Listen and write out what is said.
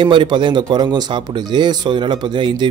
அதே மாதிரி பார்த்தீங்கன்னா இந்த குரங்கும் சாப்பிடுது. ஸோ அதனால் பார்த்தீங்கன்னா இந்த